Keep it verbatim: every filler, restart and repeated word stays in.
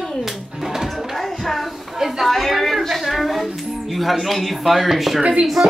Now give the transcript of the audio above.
Do I have Is this fire insurance? You have. You don't need fire insurance.